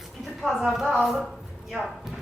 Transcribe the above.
Gidip pazarda alıp yap.